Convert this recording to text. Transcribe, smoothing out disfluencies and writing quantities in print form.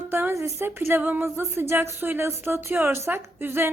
Noktamız ise pilavımızı sıcak suyla ıslatıyorsak üzerine